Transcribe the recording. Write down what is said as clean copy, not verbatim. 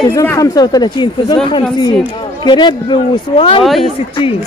فيزون 35، فيزون 50، كريب وسواي 60.